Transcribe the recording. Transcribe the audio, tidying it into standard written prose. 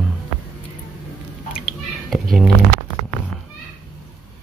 Kayak gini ya.